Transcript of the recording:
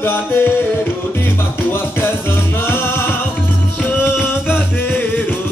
Jangadeiro de barco artesanal, jangadeiro.